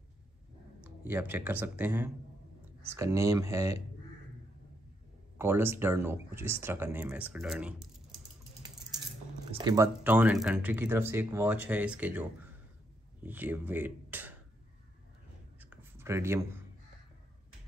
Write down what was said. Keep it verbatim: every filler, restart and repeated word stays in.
ये आप चेक कर सकते हैं। इसका नेम है कॉलस डर्नो, कुछ इस तरह का नेम है इसका, डर्नी। इसके बाद town and country की तरफ से एक वॉच है। इसके जो ये वेट रेडियम।